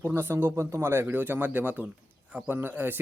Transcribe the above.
पूर्ण संगोपन तुम्हाला या व्हिडिओच्या माध्यमातून आपण.